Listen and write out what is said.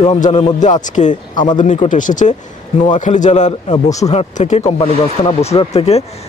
রমজানের মধ্যে আজকে আমাদের নিকট এসেছে নোয়াখালী জেলার বসুরহাট থেকে, কোম্পানিগঞ্জ থানা বসুরহাট থেকে।